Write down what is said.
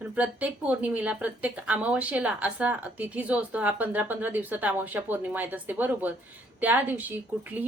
पण प्रत्येक पौर्णिमेला, प्रत्येक अमावस्येला असा तिथी जो असतो हा 15-15 दिवसात अमावस्या पौर्णिमा येत असते, बरोबर. त्या दिवशी कुठलीही